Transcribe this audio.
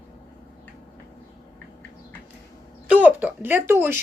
Тобто, для того, щоб